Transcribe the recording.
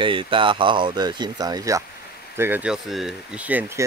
可以大家好好的欣赏一下，这个就是一线天。